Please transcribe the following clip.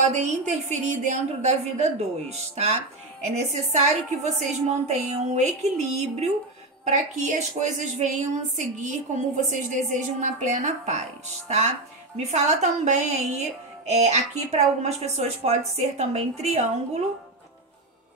Podem interferir dentro da vida 2, tá? É necessário que vocês mantenham o equilíbrio para que as coisas venham a seguir como vocês desejam na plena paz, tá? Me fala também aí, aqui para algumas pessoas pode ser também triângulo.